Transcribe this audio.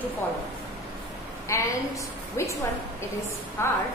To follow and which one it is hard.